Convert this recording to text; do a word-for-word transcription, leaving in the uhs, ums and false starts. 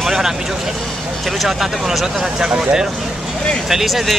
Mario Jaramillo, que, que ha luchado tanto con nosotros, Santiago Botero. Felices de